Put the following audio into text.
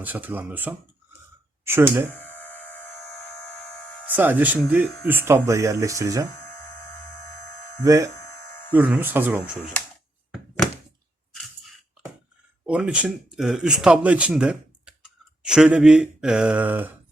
Yanlış hatırlamıyorsam. Şöyle sadece şimdi üst tablayı yerleştireceğim. Ve ürünümüz hazır olmuş olacak. Onun için üst tabla için de şöyle bir